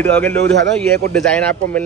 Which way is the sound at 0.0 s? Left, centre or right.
Centre.